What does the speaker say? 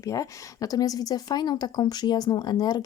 Natomiast widzę fajną taką przyjazną energię.